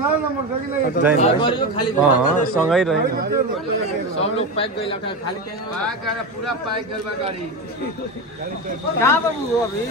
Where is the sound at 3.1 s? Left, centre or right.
Right.